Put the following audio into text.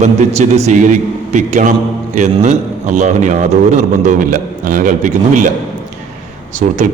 നിർബന്ധിച്ചത് സ്വീകരിപ്പിക്കണം എന്ന് അള്ളാഹുവിന് യാതൊരു നിർബന്ധവുമില്ല, അങ്ങനെ കൽപ്പിക്കുന്നുമില്ല. സൂറത്തുൽ